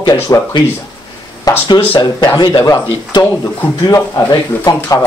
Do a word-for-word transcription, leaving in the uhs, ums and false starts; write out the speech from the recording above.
Qu'elle soit prise, parce que ça permet d'avoir des temps de coupure avec le temps de travail.